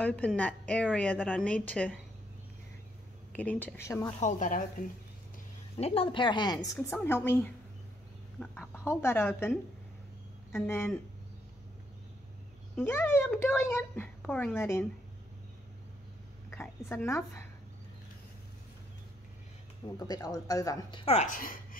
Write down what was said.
open that area that I need to get into. Actually, I might hold that open. I need another pair of hands. Can someone help me? Hold that open and then, yay, I'm doing it. Pouring that in. Okay, is that enough? We'll go a bit over. All right.